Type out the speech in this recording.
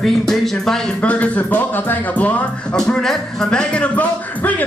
Bean, binge, inviting burgers in bulk. I bang a blonde, a brunette, I'm banging them both. Bring it.